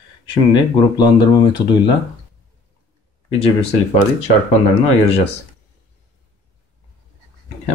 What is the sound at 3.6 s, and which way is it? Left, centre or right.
Speech, left.